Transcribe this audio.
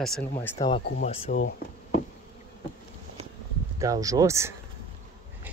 Ca să nu mai stau acum să o dau jos.